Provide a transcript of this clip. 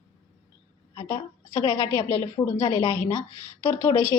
आता सगळ्या गाठी आपल्याला फोडून झालेल्या आहे ना, तर थोडेसे.